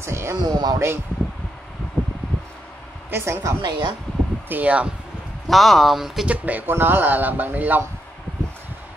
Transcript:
Sẽ mua màu đen. Cái sản phẩm này á thì nó cái chất liệu của nó là làm bằng ni lông.